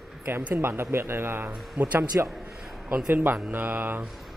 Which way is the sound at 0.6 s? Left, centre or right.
Right.